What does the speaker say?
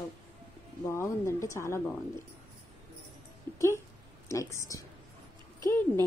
బాగుందంటే చాలా బాగుంది. Okay, next.